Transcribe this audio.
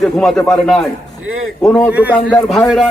ঘুমাতে পারে নাই। কোন দোকানদার ভাইরা।